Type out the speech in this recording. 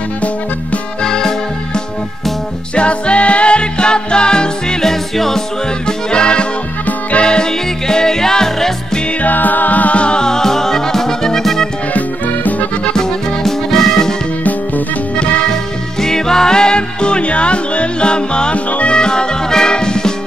Se acerca tan silencioso el villano que ni quería respirar. Iba empuñando en la mano una daga.